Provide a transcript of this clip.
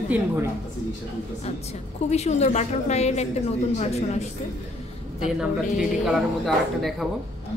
3 ভরি। আচ্ছা, খুবই সুন্দর বাটারফ্লাইয়ের একটা নতুন ভার্সন আসছে। দেন আমরা 3D কালারের মধ্যে আরেকটা দেখাবো।